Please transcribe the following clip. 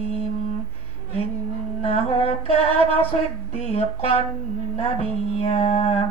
إنه كان صديقا نبيا.